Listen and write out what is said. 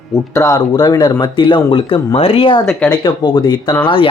உற்றார் உறவினர் மத்தியில் உங்களுக்கு மரியாதை கிடைக்க போகுது. இத்தனை நாள்.